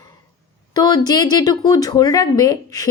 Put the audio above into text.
তো যে যেটুকু ঝোল রাখবে।